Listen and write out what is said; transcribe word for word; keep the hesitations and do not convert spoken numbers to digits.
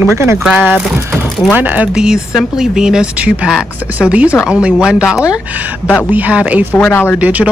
We're gonna grab one of these Simply Venus two packs. So these are only one dollar, but we have a four dollar digital.